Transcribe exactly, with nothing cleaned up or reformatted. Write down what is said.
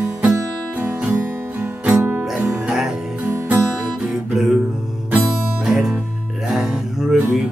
Red light, ruby blue, red light, ruby.